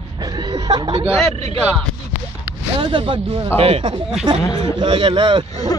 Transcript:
Réplica. Réplica. Ese es el pack. ¿Qué? Está acá al lado.